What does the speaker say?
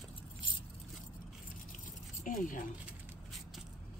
Anyhow,